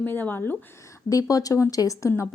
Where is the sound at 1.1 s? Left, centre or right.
Left.